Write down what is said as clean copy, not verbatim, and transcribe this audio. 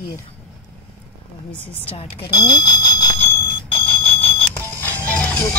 ये रहा। अब हम इसे स्टार्ट करेंगे।